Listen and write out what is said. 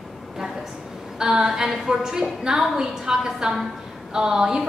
Like this. And for treat, now we talk some.